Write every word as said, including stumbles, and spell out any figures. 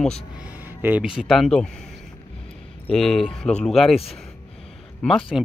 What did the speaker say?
Eh, visitando eh, los lugares más